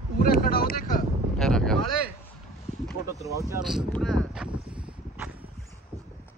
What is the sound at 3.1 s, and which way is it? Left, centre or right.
Speech, centre.